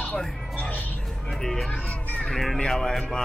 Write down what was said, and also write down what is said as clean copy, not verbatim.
ठीक है, ठंडी ठंडी हवा है।